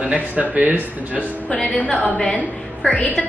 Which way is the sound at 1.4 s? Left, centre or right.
Left.